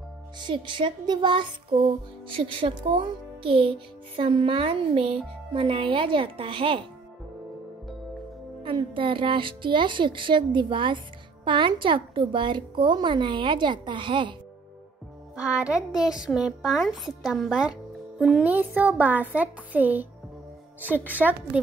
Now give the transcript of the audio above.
शिक्षक दिवस को शिक्षकों के सम्मान में मनाया जाता है। अंतर्राष्ट्रीय शिक्षक दिवस 5 अक्टूबर को मनाया जाता है। भारत देश में 5 सितंबर 1962 से शिक्षक।